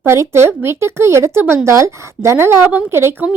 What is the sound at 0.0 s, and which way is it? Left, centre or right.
Speech, right.